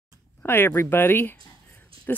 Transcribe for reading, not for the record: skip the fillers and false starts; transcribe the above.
Hi everybody. This